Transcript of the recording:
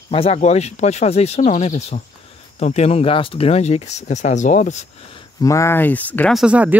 Mas agora a gente não pode fazer isso não, né, pessoal? Estão tendo um gasto grande aí com essas obras. Mas, graças a Deus.